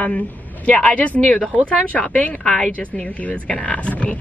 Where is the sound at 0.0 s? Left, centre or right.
Left.